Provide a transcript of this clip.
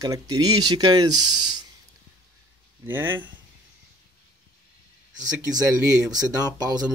Características, né? Se você quiser ler, você dá uma pausa no